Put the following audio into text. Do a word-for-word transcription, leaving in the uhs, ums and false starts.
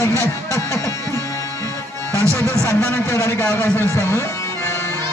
First అయితే సన్మానం చేయడానికి అవకాశం ఇస్తాము.